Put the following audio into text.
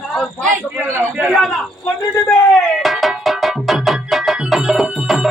அவர் பாச முடியாதா? கொன்னுடுமே.